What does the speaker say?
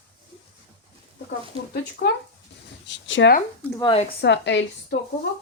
Така курточка. Ще 2XL стокова.